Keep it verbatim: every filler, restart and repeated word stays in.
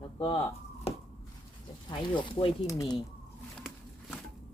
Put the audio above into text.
แล้วก็ จะใช้หยวกกล้วยที่มี